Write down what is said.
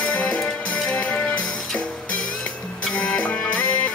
(no speech)